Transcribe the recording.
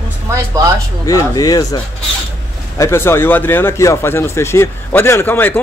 Custo mais baixo, no caso. Beleza. Aí, pessoal, e o Adriano aqui, ó, fazendo os fechinhos. Ô, Adriano, calma aí.